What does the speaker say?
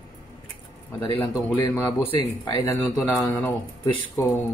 Madali lang itong huliin mga bossing. Painan lang to ng preskong